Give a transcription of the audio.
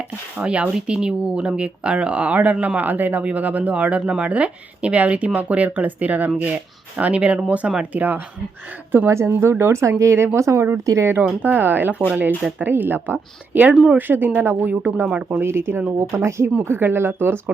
ಯಾವ ರೀತಿ ನೀವು ನಮಗೆ ಆರ್ಡರ್ನ ಅಂದರೆ ನಾವು ಇವಾಗ ಬಂದು ಆರ್ಡರ್ನ ಮಾಡಿದ್ರೆ ನೀವು ಯಾವ ರೀತಿ ಕೊರಿಯರ್ ಕಳಿಸ್ತೀರಾ ನಮಗೆ, ನೀವೇನಾದ್ರು ಮೋಸ ಮಾಡ್ತೀರಾ? ತುಂಬ ಜನದ್ದು ಡೌಟ್ಸ್ ಹಾಗೆ ಇದೆ, ಮೋಸ ಮಾಡಿಬಿಡ್ತೀರೇನೋ ಅಂತ ಎಲ್ಲ ಫೋನಲ್ಲಿ ಹೇಳ್ತಾ ಇರ್ತಾರೆ. ಇಲ್ಲಪ್ಪ, 2-3 ವರ್ಷದಿಂದ ನಾವು ಯೂಟ್ಯೂಬ್ನ ಮಾಡಿಕೊಂಡು ಈ ರೀತಿ ನಾನು ಓಪನ್ ಆಗಿ ಮುಖಗಳನ್ನೆಲ್ಲ ತೋರಿಸ್ಕೊಂಡು.